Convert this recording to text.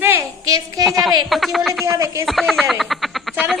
Case খেয়ে যাবে, কচি হলে কি হবে, কেস খেয়ে যাবে। চলো।